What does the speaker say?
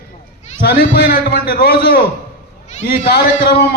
చనిపోయినటువంటి రోజు ఈ కార్యక్రమం.